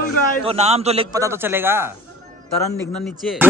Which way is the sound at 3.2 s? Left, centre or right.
Centre.